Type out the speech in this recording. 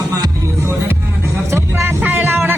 มาอยู่โซนด้านหน้านะครับ สงกรานต์ไทยเรานะ